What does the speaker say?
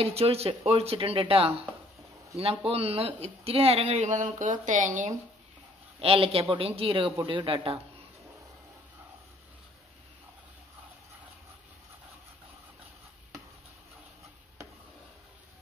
അരിച്ചൊഴിച്ചിട്ടുണ്ട് കേട്ടോ. ഇനി നമുക്ക് ഒന്ന് ഇത്തിരി നേരം കഴിയുമ്പോൾ നമുക്ക് തേങ്ങയും ഏലക്കാപ്പൊടിയും ജീരകപ്പൊടിയും ഇടാം കേട്ടോ.